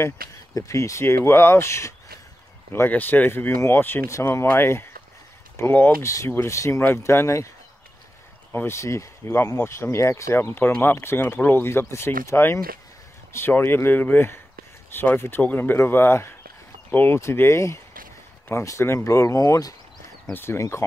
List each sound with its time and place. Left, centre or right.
0.6 s speech: left
2.9 s speech: left
6.0 s speech: left
8.5 s speech: left
8.7 s speech: left
19.4 s speech: left
20.3 s speech: left